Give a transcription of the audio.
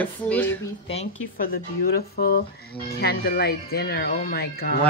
Baby, thank you for the beautiful candlelight dinner. Oh my God.